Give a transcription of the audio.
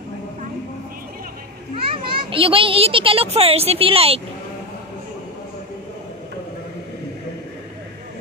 You take a look first if you like.